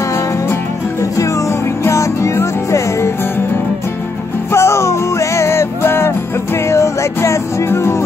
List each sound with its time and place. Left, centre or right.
1.9 s music: left
4.5 s music: left